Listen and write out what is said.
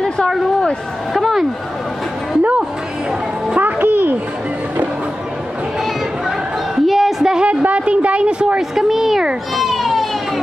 Dinosaurus. Come on. Look. Paki. Yes, the head-butting dinosaurs. Come here.